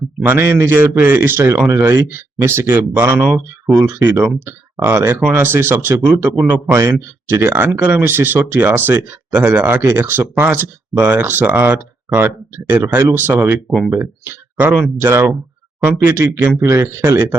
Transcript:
মানে নিজের স্টাইল অনুযায়ী মেসিকে বানানো ফুল ফ্রিডম। আর এখন আসে সবচেয়ে গুরুত্বপূর্ণ পয়েন্ট, যদি আনকারা মেসি সত্যি আসে তাহলে আগে 105 বা 108 কার্ড এর ভ্যালু স্বাভাবিক কমবে, কারণ যারা competitive game play খেলে।